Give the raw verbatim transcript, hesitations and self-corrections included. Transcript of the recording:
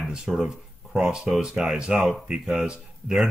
To sort of cross those guys out because they're